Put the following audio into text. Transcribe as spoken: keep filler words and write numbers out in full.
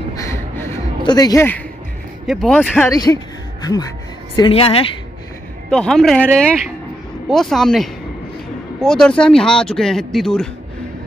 तो देखिए ये बहुत सारी सीढ़ियाँ हैं। तो हम रह रहे हैं वो सामने, वो उधर से हम यहाँ आ चुके हैं इतनी दूर।